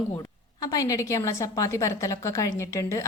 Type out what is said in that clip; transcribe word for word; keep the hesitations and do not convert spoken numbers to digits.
കൂടും. അപ്പോൾ അതിന്റെ ഇടയ്ക്ക് നമ്മളെ ചപ്പാത്തി പരത്തലൊക്കെ കഴിഞ്ഞിട്ടുണ്ട്.